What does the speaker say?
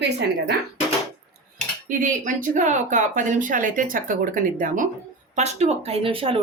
వేసాను కదా, ఇది మంచిగా ఒక 10 నిమిషాలు అయితే చక్కగా ఉడకనిద్దాము. ఫస్ట్ ఒక 5 నిమిషాలు.